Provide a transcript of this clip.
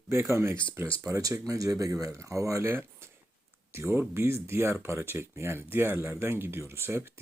BKM Express para çekme, CB Güven havale diyor. Biz diğer para çekme, yani diğerlerden gidiyoruz hep.